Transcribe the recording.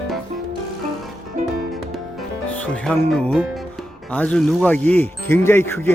수향루 아주 누각이 굉장히 크게